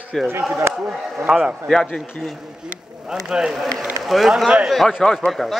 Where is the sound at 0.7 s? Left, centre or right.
Right.